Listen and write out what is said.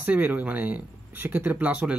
বেরোয়, মানে সেক্ষেত্রে প্লাস হলে।